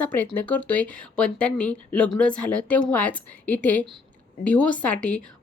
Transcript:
प्रयत्न करतोय, पण त्यांनी लग्न झालं तेव्हाच इथे डिव्होर्ससाठी.